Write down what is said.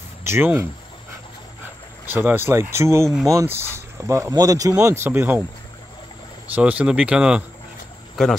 June. So that's like 2 months, about more than 2 months I've been home. So it's gonna be kind of